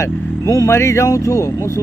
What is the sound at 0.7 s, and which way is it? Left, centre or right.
Speech, left.